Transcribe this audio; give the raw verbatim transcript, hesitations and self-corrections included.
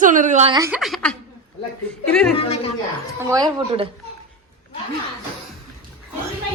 ஒன்று இருக்கு, வாங்க. இரு, இரு. அங்க ஒயர் போட்டு விடு.